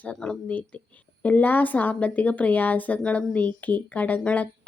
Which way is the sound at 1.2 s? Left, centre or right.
Left.